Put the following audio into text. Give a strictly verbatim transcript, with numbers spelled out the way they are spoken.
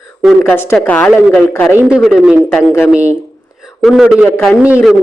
உன் கஷ்ட காலங்கள் கரைந்துவிடும் என் தங்கமே. உன்னுடைய கண்ணீரும்.